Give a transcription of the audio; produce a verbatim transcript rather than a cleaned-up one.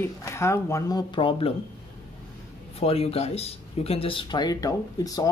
I have one more problem for you guys. You can just try it out. It's all.